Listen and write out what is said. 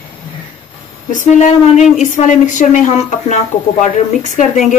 बिस्मिल्लाहिर्रहमानिर्रहीम। इस वाले मिक्सचर में हम अपना cocoa powder mix कर देंगे।